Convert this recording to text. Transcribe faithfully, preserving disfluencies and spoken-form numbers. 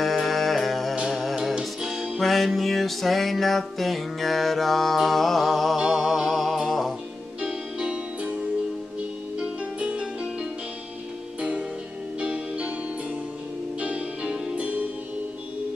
When you say nothing at all.